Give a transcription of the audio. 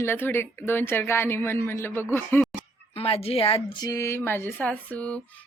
म्हणलं थोडी दोन चार गाणी म्हण, म्हणलं बघू. माझी आजी, माझी सासू.